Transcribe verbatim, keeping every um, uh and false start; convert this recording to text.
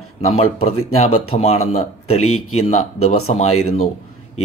നമ്മൾ പ്രതിജ്ഞാബദ്ധമാണെന്ന് തെളിയിക്കുന്ന ദിവസമായിരുന്നു.